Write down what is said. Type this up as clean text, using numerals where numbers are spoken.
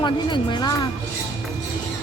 วัลที่หนึ่งไหมล่ะ?